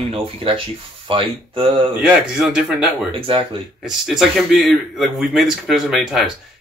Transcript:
Even know if he could actually fight the... Yeah, because he's on a different network. Exactly. It's like him being... Like, we've made this comparison many times.